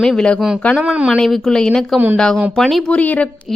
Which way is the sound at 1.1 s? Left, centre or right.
Centre.